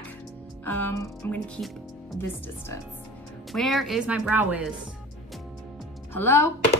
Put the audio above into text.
I'm gonna keep this distance. Where is my Brow Wiz? Hello?